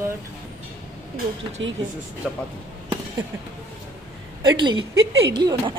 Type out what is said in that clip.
रोटी ठीक है। This is chapati. Idli, idli बना।